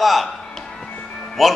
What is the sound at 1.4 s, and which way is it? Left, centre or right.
Speech, centre.